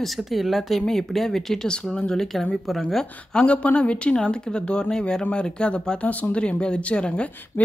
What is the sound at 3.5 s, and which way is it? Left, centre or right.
Speech, left.